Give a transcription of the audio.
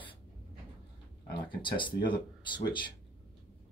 And I can test the other switch.